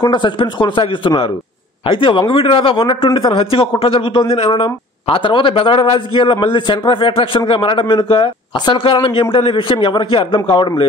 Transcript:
Suspense కొనసాగిస్తున్నారు. అయితే వంగవీటి రాధా ఉన్నట్టుండి తన హత్యకు కుట్ర జరుగుతోంది అనడం, ఆ తర్వాత బెజవాడ రాజకీయాల్లో మళ్లీ centre of attraction గా మారడం వెనుక అసలు కారణం ఏమిటనే విషయం ఎవరికీ అర్థం కావడం లేదు.